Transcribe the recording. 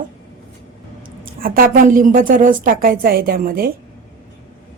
आता आपण लिंबाचा रस टाकायचा आहे त्यामध्ये.